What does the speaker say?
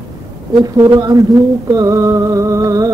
ڪفر انڌوڪار.